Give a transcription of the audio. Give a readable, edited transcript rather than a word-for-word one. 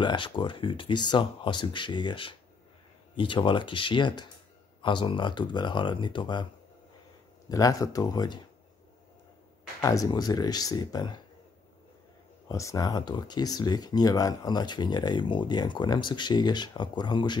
Guguláskor hűt vissza, ha szükséges. Így, ha valaki siet, azonnal tud vele haladni tovább. De látható, hogy házi mozira is szépen használható a készülék. Nyilván a nagy fényerejű mód ilyenkor nem szükséges, akkor hangos.